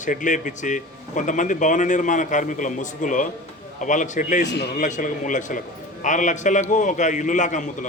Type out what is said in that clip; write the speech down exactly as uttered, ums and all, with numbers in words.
షెడ్లు వేయించి కొంతమంది భవన నిర్మాణ కార్మికుల ముసుగులో వాళ్ళకి షెడ్లు వేయిస్తున్నారు. రెండు లక్షలకు, మూడు లక్షలకు, ఆరు లక్షలకు ఒక ఇల్లులాగా అమ్ముతున్నారు.